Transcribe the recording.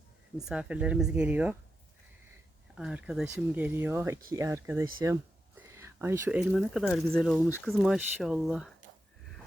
Misafirlerimiz geliyor. Arkadaşım geliyor. İki arkadaşım. Ay şu elma ne kadar güzel olmuş kız, maşallah.